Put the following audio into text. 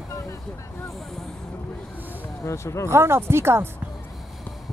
Ronald, die kant.